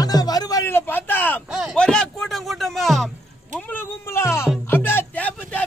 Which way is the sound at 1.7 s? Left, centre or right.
Centre.